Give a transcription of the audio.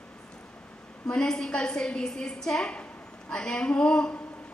મને sickle cell disease છે અને હું